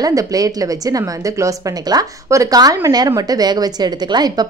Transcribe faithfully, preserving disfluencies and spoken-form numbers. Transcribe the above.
அந்த பிளேட்டில் வச்சு நம்ம வந்து க்ளோஸ் பண்ணிக்கலாம். ஒரு கால் மணி நேரம் மட்டும் வேக வச்சு எடுத்துக்கலாம். இப்போ.